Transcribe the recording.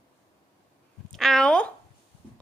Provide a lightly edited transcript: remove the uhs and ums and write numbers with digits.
เอา